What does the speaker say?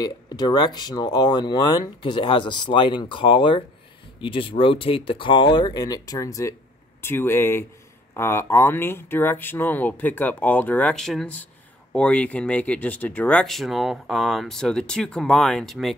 Directional all-in-one because it has a sliding collar. You just rotate the collar and it turns it to a omnidirectional and will pick up all directions, or you can make it just a directional. So the two combined make